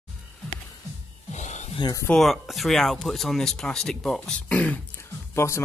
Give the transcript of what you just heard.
There are three outputs on this plastic box. Bottom